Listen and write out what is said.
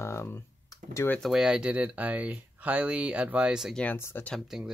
Do it the way I did it. I highly advise against attempting this.